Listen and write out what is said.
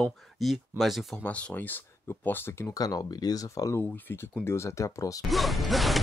E mais informações eu posto aqui no canal, beleza? Falou e fique com Deus, até a próxima.